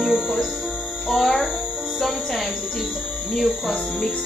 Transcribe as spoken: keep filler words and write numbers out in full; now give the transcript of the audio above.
Mucus, or sometimes it is mucus mixed.